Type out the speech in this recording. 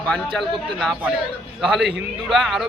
বানচাল করতে না পারে, তাহলে হিন্দুরা আরও।